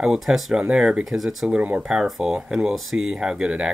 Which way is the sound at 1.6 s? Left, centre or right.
Centre.